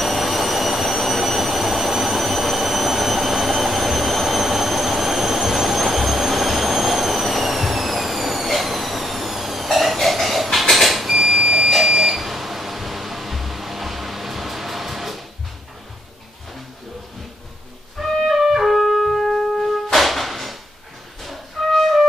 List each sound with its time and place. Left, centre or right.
0.0 s train: centre
11.2 s a sound: centre
11.8 s smoke detector: right
12.1 s music: centre
18.0 s music: centre
18.4 s music: centre
18.7 s music: centre